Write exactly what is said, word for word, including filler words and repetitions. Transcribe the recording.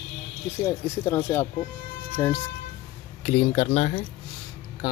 इसी इसी तरह से आपको फ्रेंड्स क्लीन करना है।